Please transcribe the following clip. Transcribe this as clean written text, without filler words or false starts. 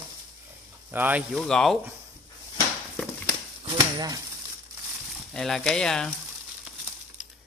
Rồi dũa gỗ. Này ra. Đây là cái.